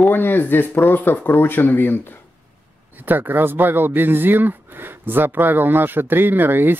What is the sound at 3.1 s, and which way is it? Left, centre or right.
Speech, right.